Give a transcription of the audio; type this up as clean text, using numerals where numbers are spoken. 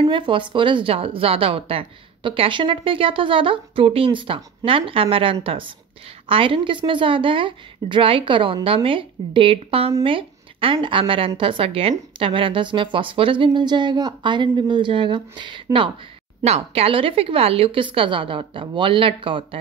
में फॉस्फोरस ज़्यादा होता है। तो कैशू नट में क्या था ज़्यादा? प्रोटीन्स था, नॉन एमारैंथस। आयरन किस में ज़्यादा है? ड्राई करौंदा में, डेट पाम में and amaranthus again. तो एमारैंथस में फॉस्फोरस भी मिल जाएगा, आयरन भी मिल जाएगा। Now calorific value किसका ज़्यादा होता है? वॉलनट का होता है।